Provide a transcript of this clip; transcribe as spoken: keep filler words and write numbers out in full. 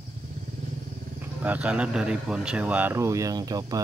Bakalan dari bonsai waru yang coba.